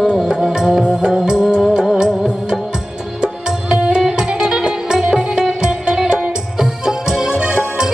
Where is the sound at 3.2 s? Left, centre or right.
Centre.